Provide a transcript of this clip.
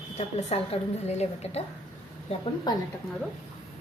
आता आपलं साल काढून झालेले बटाटा हे आपण पाण्यात टाकणार आहोत.